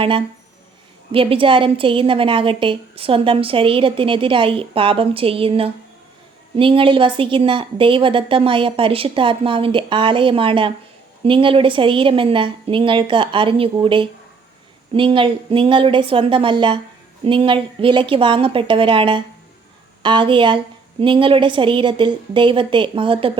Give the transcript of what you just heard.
വ്യഭിചാരം ചെയ്യുന്നവനാകട്ടെ സ്വന്തം ശരീരത്തിനെതിരായി പാപം ചെയ്യുന്നു. നിങ്ങളിൽ വസിക്കുന്ന ദൈവദത്തമായ പരിശുദ്ധാത്മാവിന്റെ ആലയമാണ് നിങ്ങളുടെ ശരീരമെന്ന് നിങ്ങൾക്ക് അറിഞ്ഞുകൂടെ? നിങ്ങൾ നിങ്ങളുടെ സ്വന്തമല്ല, നിങ്ങൾ വിലയ്ക്ക് വാങ്ങപ്പെട്ടവരാണ്. ആകയാൽ നിങ്ങളുടെ ശരീരത്തിൽ ദൈവത്തെ മഹത്വപ്പെടുത്തുവിൻ.